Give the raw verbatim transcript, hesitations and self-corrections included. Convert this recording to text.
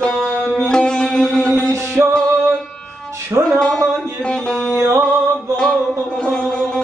می‌شد چنای بیابان.